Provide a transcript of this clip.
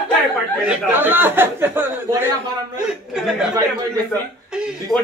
Apartment. পরে আবার আমরা ডিভাইড হয়ে গেছি।